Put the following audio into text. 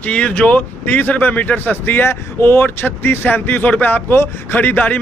चीज़ जो 30 रुपए मीटर सस्ती है और 3600-3700 रुपये आपको खरीदारी।